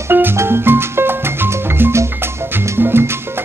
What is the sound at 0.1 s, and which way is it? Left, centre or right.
Music, right.